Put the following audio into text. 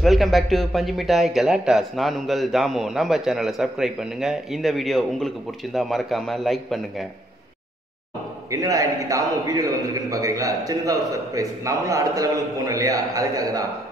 Welcome back to Panju Mittai Galatta's. நான் உங்கள் தாமு. நம்ம சேனலை சப்ஸ்கிரைப் பண்ணுங்கள். இந்த வீடியோ உங்களுக்கு பிடிச்சிருந்தா மறக்காமல் லைக் பண்ணுங்கள். என்னடா இன்னைக்கு தாமு வீடியோவில் வந்திருக்குன்னு பார்க்குறீங்களா? சின்னதாக ஒரு சர்ப்ரைஸ். நம்மளும் அடுத்த லெவலுக்கு போகணும் இல்லையா, அதுக்காக தான்.